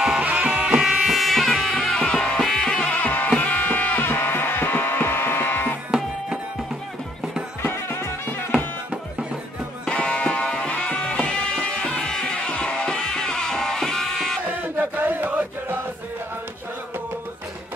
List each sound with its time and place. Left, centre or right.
0.2 s music: right
0.8 s music: centre
2.9 s music: left
5.9 s music: centre
7.6 s music: left
9.8 s music: centre
14.6 s chant: right